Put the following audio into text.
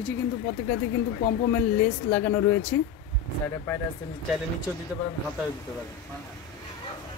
নিচে কিন্তু প্রত্যেকটাতে কিন্তু পমপমের লেস লাগানো রয়েছে। সাইডে পায়রা আছে, চাইলে নিচেও দিতে পারেন, হাতায়ও দিতে পারেন।